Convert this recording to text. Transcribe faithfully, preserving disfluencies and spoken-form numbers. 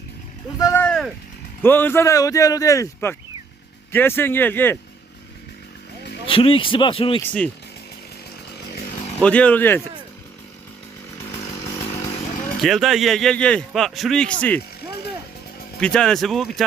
Rıza dayı. O Rıza dayı o değil o değil. Bak. Gel sen gel gel. Şunun ikisi bak şunun ikisi. O değil o değil. Gel dayı gel gel gel. Bak şunun ikisi. Bir tanesi bu bir tanesi.